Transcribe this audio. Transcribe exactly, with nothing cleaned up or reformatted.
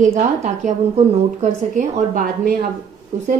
ताकि आप उनको नोट कर सकें और बाद में आप उसे।